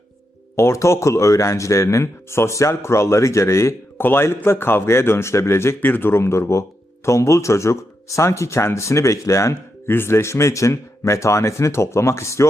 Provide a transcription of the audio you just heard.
Ortaokul öğrencilerinin sosyal kuralları gereği kolaylıkla kavgaya dönüşülebilecek bir durumdur bu. Tombul çocuk sanki kendisini bekleyen yüzleşme için metanetini toplamak istiyor.